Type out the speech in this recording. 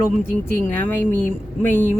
ลมจริง ๆ นะ ไม่มีไม่